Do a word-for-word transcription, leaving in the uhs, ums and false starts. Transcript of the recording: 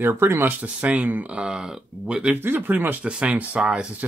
They're pretty much the same. Uh, these are pretty much the same size. It's just